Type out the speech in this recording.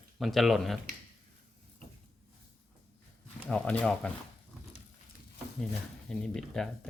มันจะหล่นครับ เอาอันนี้ออกกัน นี่นะอันนี้บิดได้แต่